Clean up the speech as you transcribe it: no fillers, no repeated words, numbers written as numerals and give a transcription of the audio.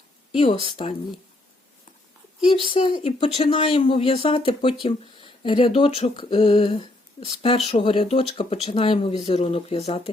І останній. І все. І починаємо в'язати потім рядочок, з першого рядочка починаємо візерунок в'язати.